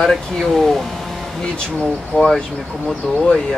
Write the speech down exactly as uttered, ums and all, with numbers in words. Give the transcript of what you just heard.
Agora que o ritmo cósmico mudou e